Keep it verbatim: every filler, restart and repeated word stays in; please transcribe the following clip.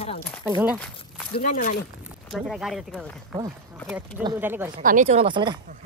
अनि ढुङ्गा? ढुङ्गा नलाने, मान्छेलाई गाडी जतिको हुन्छ। हो। यो जुन उनीहरूले गरिसक्यो। हामी चौरमा बस्छौँ है त।